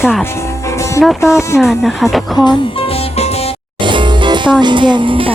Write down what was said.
กาศ รอบๆงานนะคะทุกคน ตอนเย็นแบบ